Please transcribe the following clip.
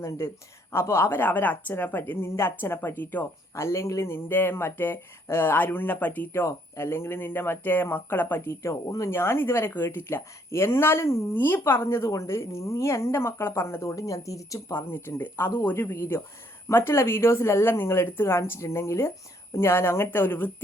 അപ്പോൾ അവരവരെ അച്ഛനെ പറ്റി, നിന്റെ അച്ഛനെ പറ്റിയിട്ടോ അല്ലെങ്കിൽ നിന്റെ മറ്റേ അരുണിനെ പറ്റിയിട്ടോ അല്ലെങ്കിൽ നിന്റെ മറ്റേ മക്കളെ പറ്റിയിട്ടോ ഒന്നും ഞാൻ ഇതുവരെ കേട്ടിട്ടില്ല. എന്നാലും നീ പറഞ്ഞതുകൊണ്ട്, നീ എന്റെ മക്കളെ പറഞ്ഞതുകൊണ്ട് ഞാൻ തിരിച്ചും പറഞ്ഞിട്ടുണ്ട്. അതും ഒരു വീഡിയോ. മറ്റുള്ള വീഡിയോസിലെല്ലാം നിങ്ങൾ എടുത്ത് കാണിച്ചിട്ടുണ്ടെങ്കിൽ ഞാൻ അങ്ങനത്തെ ഒരു വൃത്തി.